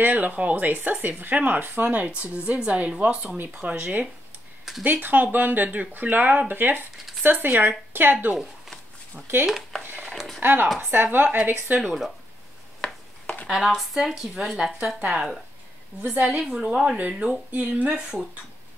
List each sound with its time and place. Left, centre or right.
0.0 s speech: right
4.7 s a sound: centre
5.0 s speech: right
10.1 s a sound: centre
10.4 s speech: right
11.8 s speech: centre
12.8 s a sound: centre
13.5 s speech: centre
17.5 s speech: right